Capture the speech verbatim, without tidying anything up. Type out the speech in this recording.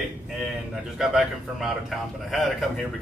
And I just got back in from out of town, but I had to come here because.